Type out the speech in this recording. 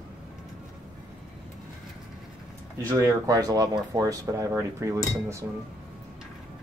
Usually it requires a lot more force, but I've already pre-loosened this one.